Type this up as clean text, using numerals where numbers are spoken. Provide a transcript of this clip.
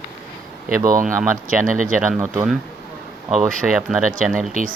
এবং আমার চ্যানেলে যারা নতুন, অবশ্যই আপনারা চ্যানেলটি